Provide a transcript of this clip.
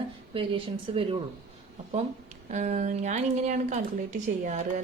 Variations വരുള്ളൂ. അപ്പം ഞാനിങ്ങനെയാണ് calculate ചെയ്യാറ്.